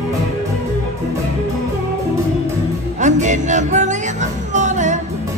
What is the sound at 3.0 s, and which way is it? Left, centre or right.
Music, right.